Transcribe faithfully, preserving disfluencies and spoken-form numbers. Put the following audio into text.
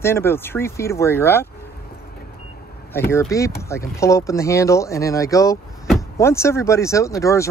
Within about three feet of where you're at. I hear a beep, I can pull open the handle and in I go. Once everybody's out and the doors are